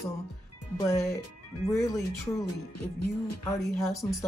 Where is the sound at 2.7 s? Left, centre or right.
Left.